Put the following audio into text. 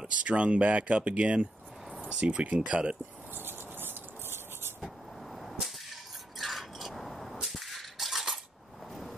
It's strung back up again. See if we can cut it.